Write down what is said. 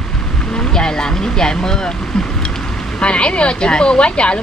Trời lạnh với trời mưa. Hồi nãy chuyển mưa quá trời luôn.